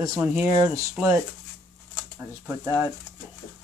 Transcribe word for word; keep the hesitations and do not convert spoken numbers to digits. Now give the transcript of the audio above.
This one here, the split, I just put that.